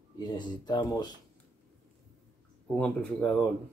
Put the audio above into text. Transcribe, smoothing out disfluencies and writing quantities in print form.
Y necesitamos un amplificador.